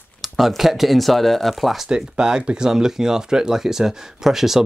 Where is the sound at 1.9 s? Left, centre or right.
Centre.